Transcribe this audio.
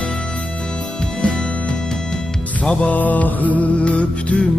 Sabahı öptüm.